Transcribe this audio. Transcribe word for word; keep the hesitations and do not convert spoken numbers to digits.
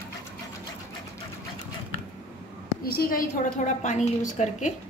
इसी का ही थोड़ा थोड़ा पानी यूज़ करके।